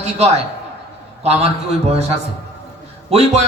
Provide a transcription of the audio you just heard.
কি কয়? আমার কি ওই বয়স আছে? ওই বয়স।